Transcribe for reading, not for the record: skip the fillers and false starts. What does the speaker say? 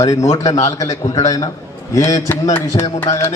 మరి నోట్ల నాలుక లెక్కుంటాడు ఆయన. ఏ చిన్న విషయం ఉన్నా కానీ.